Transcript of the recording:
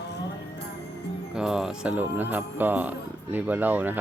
ก็สรุปนะครับก็ Liberal นะครับ